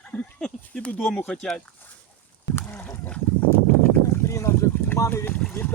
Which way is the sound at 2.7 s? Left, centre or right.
Left.